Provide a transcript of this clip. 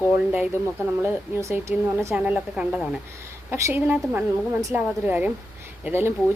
കോളിന്റെ ഇതുമൊക്കെ നമ്മൾ ന്യൂസ് 18 എന്ന് പറഞ്ഞ ചാനലിലൊക്കെ കണ്ടതാണ്. പക്ഷേ ഇതിനകത്ത് നമുക്ക് മനസ്സിലാവാത്തൊരു കാര്യം, ഏതായാലും പൂജ.